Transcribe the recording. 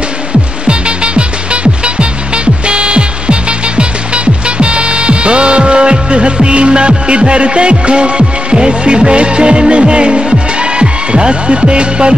ओ एक हसीना इधर देखो कैसी बेचैन है, रास्ते पर।